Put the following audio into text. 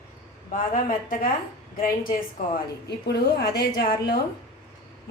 బాగా మెత్తగా గ్రైండ్ చేసుకోవాలి. ఇప్పుడు అదే జార్లో.